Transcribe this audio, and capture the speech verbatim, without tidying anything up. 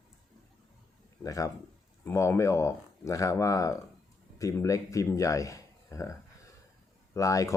นะครับ มองไม่ออกนะครับว่า พิมพ์เล็กพิมพ์ใหญ่ ลายของ